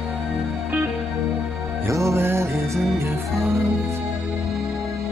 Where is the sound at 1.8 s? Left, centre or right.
Right.